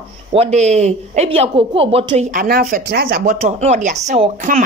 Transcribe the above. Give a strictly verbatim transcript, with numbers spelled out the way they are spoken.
Wɔde ebia kookoo bɔtɔ yi anaa fertilizer bɔtɔ na wɔde ahyɛ hɔ kama.